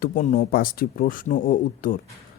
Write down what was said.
গুরুত্বপূর্ণ পাঁচটি প্রশ্ন ও উত্তর।